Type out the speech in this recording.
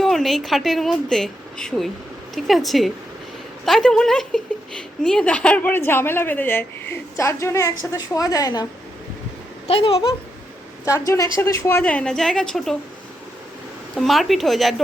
এই খাটের মধ্যে শুই, ঠিক আছে? তাই তো মনে হয় নিয়ে তারপরে ঝামেলা বেঁধে যায়, চারজনে একসাথে শোয়া যায় না, তাই তো বাবা? চারজন একসাথে শোয়া যায় না, জায়গা ছোট, তো মারপিট হয়ে যায়।